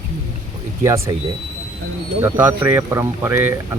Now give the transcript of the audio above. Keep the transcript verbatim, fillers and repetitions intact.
ಇತಿಹಾಸ ಇದೆ. ದತ್ತಾತ್ರೇಯ ಪರಂಪರೆ.